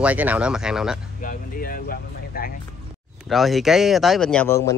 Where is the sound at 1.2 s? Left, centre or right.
Left.